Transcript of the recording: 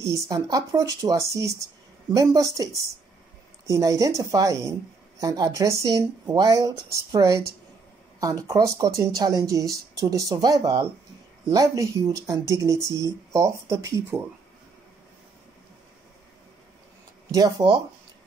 Is an approach to assist member states in identifying and addressing widespread and cross-cutting challenges to the survival, livelihood and dignity of the people. Therefore,